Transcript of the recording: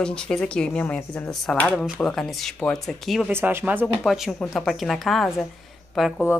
A gente fez aqui, eu e minha mãe fizemos essa salada, vamos colocar nesses potes aqui. Vou ver se eu acho mais algum potinho com tampa aqui na casa para colocar.